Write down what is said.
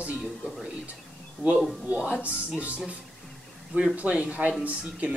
Agreed. What? Sniff, sniff. We were playing hide and seek in